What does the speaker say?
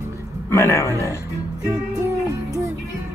Mana mana.